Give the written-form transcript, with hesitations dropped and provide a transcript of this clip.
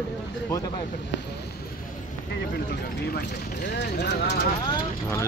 పోతే.